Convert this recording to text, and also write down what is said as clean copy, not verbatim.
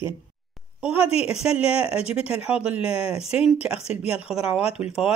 وهذه سلة جبتها الحوض السنك أغسل بها الخضروات والفواكه.